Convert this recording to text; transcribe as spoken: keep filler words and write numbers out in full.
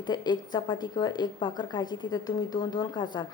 तिथे एक चपाती किंवा एक भाकर खायची तिथे तुम्ही दोन दोन खासाल.